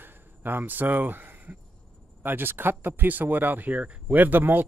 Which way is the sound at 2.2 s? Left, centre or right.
Right.